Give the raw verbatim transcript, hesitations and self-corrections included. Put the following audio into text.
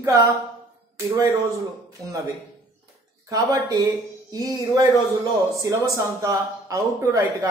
ఇంకా ఇరవై రోజులు ఉన్నవి కాబట్టి ఈ ఇరవై రోజుల్లో సిలబస్ అంతా అవుట్ టు రైట్గా.